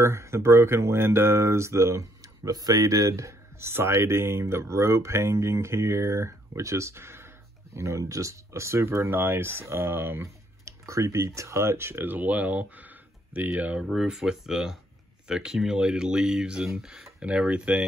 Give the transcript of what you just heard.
The broken windows, the faded siding, the rope hanging here, which is, you know, just a super nice, creepy touch as well. The roof with the accumulated leaves and everything.